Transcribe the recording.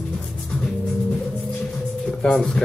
Сектантская.